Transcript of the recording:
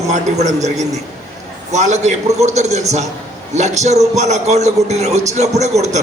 మాట ఇవ్వడం జరిగింది. వాళ్ళకు ఎప్పుడు కొడతారు తెలుసా? 1,00,000 రూపాయలు అకౌంట్లో కొట్టిన వచ్చినప్పుడే కొడతారు.